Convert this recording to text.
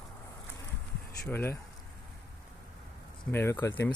Şöyle meyve kalitemiz.